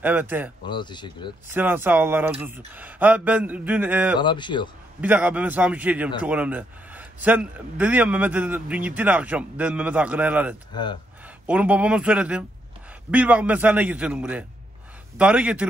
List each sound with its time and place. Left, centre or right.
0.0 s a man's voice: centre
0.7 s speech: centre
1.5 s a man's voice: centre
4.2 s speech: centre
5.0 s a man's voice: centre
10.7 s speech: centre
11.4 s a man's voice: centre